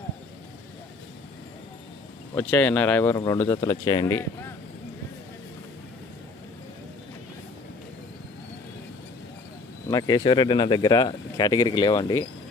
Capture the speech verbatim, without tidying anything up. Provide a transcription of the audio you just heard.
వచ్చాయన్న రాయవరం రెండు జతలు వచ్చాయండి. నా కేశవరెడ్డి నా దగ్గర కేటగిరీకి లేవండి.